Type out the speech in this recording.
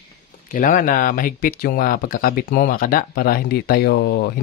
Kailangan na mahigpit yung pagkakabit mo mga kada para hindi